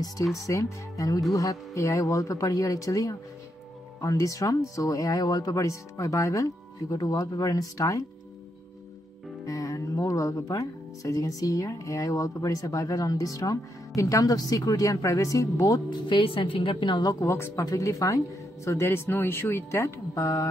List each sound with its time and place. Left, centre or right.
0.4 s speech: left
5.2 s speech: left
9.5 s speech: left
15.9 s a woman's voice: left
17.0 s speech: left
17.3 s speech: left